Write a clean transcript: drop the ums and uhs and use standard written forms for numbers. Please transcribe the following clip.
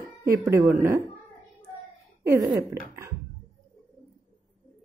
இப்படி ஒன்று, இது இப்படி.